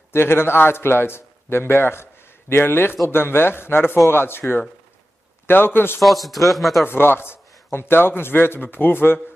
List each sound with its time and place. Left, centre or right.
0.1 s a man's voice: left
6.0 s speech: centre
6.8 s a man's voice: left